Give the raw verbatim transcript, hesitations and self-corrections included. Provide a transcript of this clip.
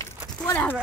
Whatever.